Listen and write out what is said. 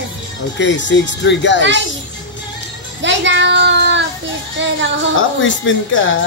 Okay, 6-3 guys. Guys, now, free spin ako. Ah, free spin ka.